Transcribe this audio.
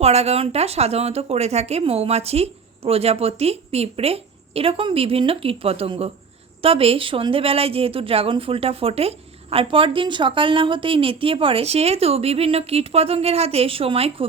পরাগায়নটা সাধারণত করে থাকে মৌমাছি, প্রজাপতি, পিঁপড়ে, এরকম বিভিন্ন কীটপতঙ্গ। তবে সন্ধেবেলায় যেহেতু ড্রাগন ফুলটা ফোটে আর পরদিন সকাল না হতেই নেতিয়ে পড়ে, সেহেতু বিভিন্ন কীটপতঙ্গের হাতে সময় খুব।